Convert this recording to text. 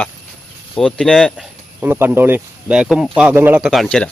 പോത്തിനെ ഒന്ന് കണ്ടോളി, ബാക്കും ഭാഗങ്ങളൊക്കെ കാണിച്ചു തരാം.